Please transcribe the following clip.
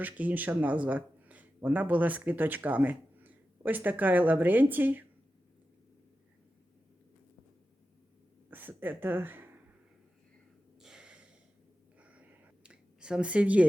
Трошки інша назва. Вона була з квіточками. Ось така Лаврентій. Это Сансев'єрія.